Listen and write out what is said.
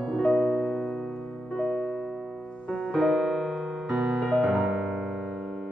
(no speech)